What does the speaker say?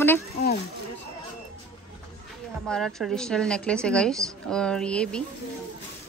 ये हमारा traditional necklace है गाइस, और ये भी।